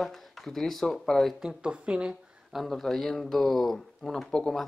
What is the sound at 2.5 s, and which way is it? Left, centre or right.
Speech, centre.